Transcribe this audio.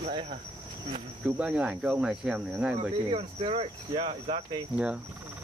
Vậy hả? Chụp bao nhiêu ảnh cho ông này xem này, ngay bờ trên. On steroids. Yeah, exactly. Yeah.